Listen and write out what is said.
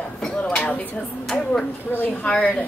For a little while because I worked really hard.